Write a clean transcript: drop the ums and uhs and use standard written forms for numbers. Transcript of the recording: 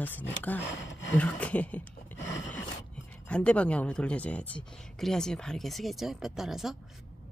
으니까 이렇게 반대 방향으로 돌려줘야지. 그래야지 바르게 쓰겠죠? 햇볕 따라서.